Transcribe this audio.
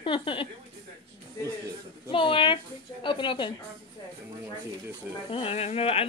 What's this? More. Open, open. I want to see what this is. I know.